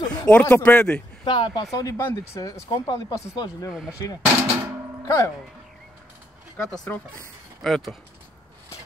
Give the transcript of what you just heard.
Ortopedi. Da, pa su oni Bandić se skompali pa su složili ove mašine. Kaj je ovo? Katastrofa. Eto.